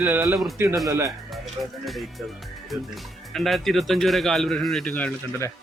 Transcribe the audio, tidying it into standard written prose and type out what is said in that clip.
നല്ല വൃത്തിയുണ്ടല്ലോ അല്ലേ? 2025 വരെ കാലിബ്രേഷൻ റേറ്റും കാര്യങ്ങളൊക്കെ ഉണ്ടല്ലേ?